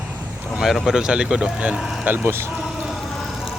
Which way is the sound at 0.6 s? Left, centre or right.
Centre.